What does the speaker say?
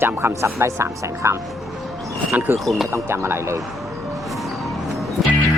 จำคำศัพท์ได้ 300,000 คำ นั่นคือคุณไม่ต้องจำอะไรเลย